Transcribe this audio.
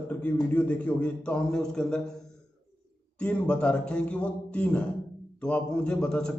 की वीडियो देखी होगी तो हमने उसके अंदर 3 बता रखे हैं कि वो 3 है। तो आप मुझे बता सकते।